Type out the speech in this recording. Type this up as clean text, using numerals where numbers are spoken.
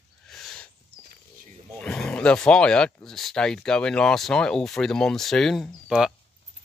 The fire stayed going last night all through the monsoon, but